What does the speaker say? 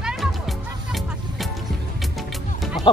짧아 보여. 살짝 45.